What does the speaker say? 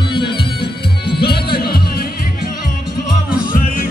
Gaca igra, plavuša.